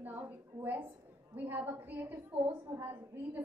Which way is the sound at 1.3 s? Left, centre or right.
Right.